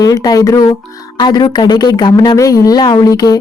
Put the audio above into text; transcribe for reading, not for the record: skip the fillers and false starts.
ಹೇಳ್ತಾ ಇದ್ರು. ಆದ್ರೂ ಕಡೆಗೆ ಗಮನವೇ ಇಲ್ಲ ಅವಳಿಗೆ.